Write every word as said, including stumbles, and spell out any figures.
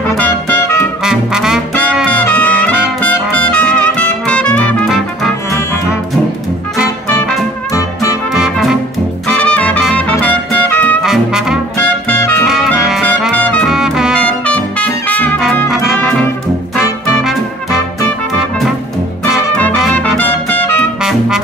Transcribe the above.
(no speech)